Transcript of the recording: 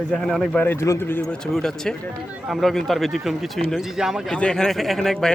যেখানে অনেক বাইরে ঝুলন্ত ব্রিজের উপরে ছবি উঠাচ্ছে, আমরাও কিন্তু তার ব্যতিক্রম কিছুই নই। এই যে এখানে এখানে এক ভাই।